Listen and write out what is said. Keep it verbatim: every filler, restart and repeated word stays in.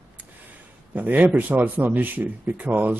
Now the amperage side is not an issue because